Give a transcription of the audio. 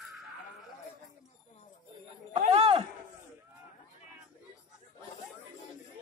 அப்பா.